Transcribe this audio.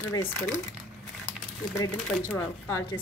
వేసుకొని ఈ బ్రెడ్ని కొంచెం కాల్.